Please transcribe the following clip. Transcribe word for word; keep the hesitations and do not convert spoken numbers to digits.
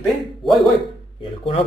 P, guay, guay. Y el Kun.